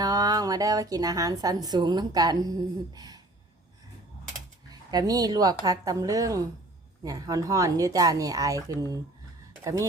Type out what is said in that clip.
น้องมาได้มากินอาหารสันสูงน้ำกัน ก็มีลวกผักตำลึงเนี่ยห่อนๆอยู่จ้านี่ไอขึ้น ก็มี